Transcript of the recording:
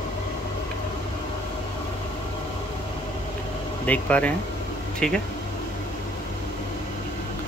देख पा रहे हैं, ठीक है।